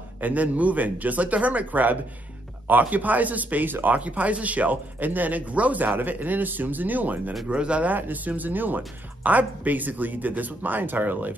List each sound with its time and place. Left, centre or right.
0.2 s speech: right
3.9 s speech: right
7.4 s speech: right
7.9 s speech: right